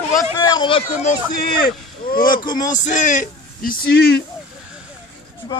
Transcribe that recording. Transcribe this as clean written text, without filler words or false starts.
On va commencer ici. Tu vas